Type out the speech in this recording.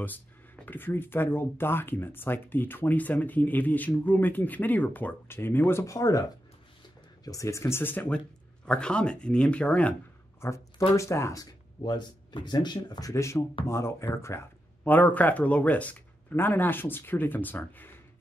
But if you read federal documents like the 2017 Aviation Rulemaking Committee report, which AMA was a part of, you'll see it's consistent with our comment in the NPRM. Our first ask was the exemption of traditional model aircraft. Model aircraft are low risk. They're not a national security concern.